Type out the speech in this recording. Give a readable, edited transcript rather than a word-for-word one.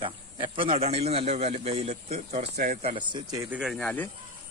എപ്പോൾ നടാണെങ്കിലും നല്ല വെയിലത്ത് തുടർച്ചയായി തലച്ച് ചെയ്ത് കഴിഞ്ഞാൽ.